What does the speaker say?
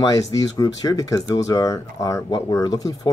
These groups here because those are what we're looking for.